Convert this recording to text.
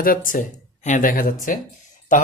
যাচ্ছে? হ্যাঁ, দেখা যাচ্ছে।